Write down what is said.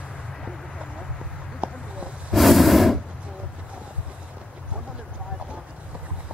This envelope holds 105,000.